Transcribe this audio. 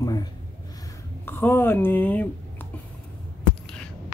มา ข้อนี้